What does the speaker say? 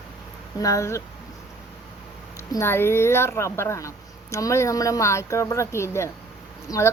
നല്ല നല്ല റബ്ബറാണ്. നമ്മൾ നമ്മുടെ മായ്ക്ക് റബ്ബറൊക്കെ ഇല്ലേ, അതൊക്കെ.